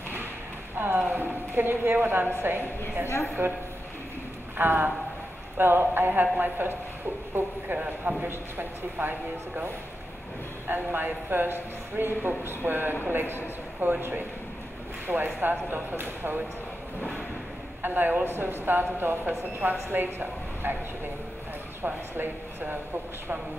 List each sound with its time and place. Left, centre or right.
0.7 s a woman's voice: right
4.6 s a woman's voice: right
9.0 s speech: right
10.7 s a woman's voice: right
17.8 s a woman's voice: right
21.8 s speech: right